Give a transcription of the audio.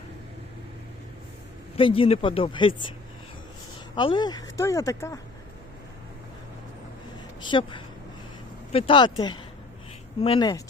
Мені не подобається. Але хто я така, щоб питати мене?